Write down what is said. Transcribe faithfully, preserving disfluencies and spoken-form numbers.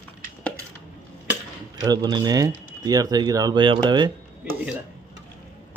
ભેળ બનીને તૈયાર થઈ ગઈ રાહુલભાઈ આપણે હવે.